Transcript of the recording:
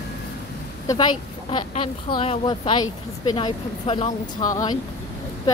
The Vape Empire with Vape has been open for a long time.